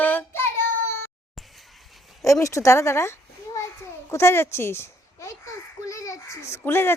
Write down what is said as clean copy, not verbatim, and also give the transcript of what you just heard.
এই মিষ্টু, দাঁড়া দাঁড়া, কোথায় যাচ্ছিস? এই তো স্কুলে যাচ্ছি। স্কুলে।